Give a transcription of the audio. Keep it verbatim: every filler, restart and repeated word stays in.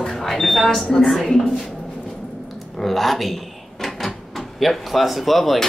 Kind of fast. Let's see. Lobby. Yep, classic leveling.